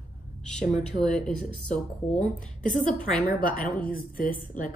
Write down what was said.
Shimmer to it is so cool. This is a primer, but I don't use this like